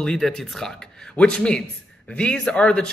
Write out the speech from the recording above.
Et Yitzchak, which means these are the